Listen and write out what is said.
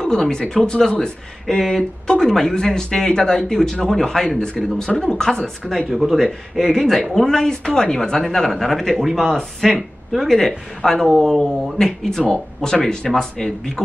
国の店共通だそうです。特に優先していただいて、うちの方には入るんですけれども、それでも数が少ないということで、現在オンラインストアには残念ながら並べておりません。というわけで、いつもおしゃべりしてます。備考。